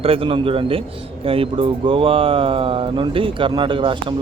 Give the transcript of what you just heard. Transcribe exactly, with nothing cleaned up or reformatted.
అవుతున్నాం చూడండి. ఇప్పుడు గోవా నుండి కర్ణాటక రాష్ట్రంలో.